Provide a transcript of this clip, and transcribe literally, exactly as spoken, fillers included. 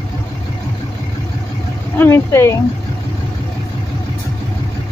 Let me see.